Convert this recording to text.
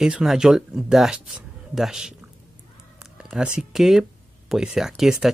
Es una Yol Dash. Así que, pues aquí está,